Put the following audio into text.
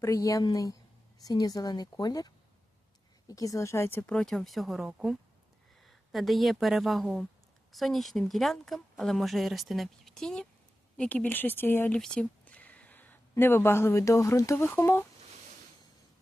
Приємний синьо-зелений колір, який залишається протягом всього року. Надає перевагу сонячним ділянкам, але може і рости на півтіні, як і більшості ялівців. Невибагливий до ґрунтових умов.